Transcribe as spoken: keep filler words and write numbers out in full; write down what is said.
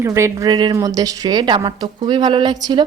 Red রেডের মধ্যে shade, আমার তো খুবই ভালো লাগছিল।